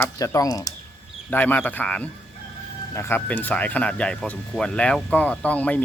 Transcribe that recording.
ครับจะต้อง ได้มาตรฐาน นะครับ เป็นสายขนาดใหญ่พอสมควรแล้วก็ต้องไม่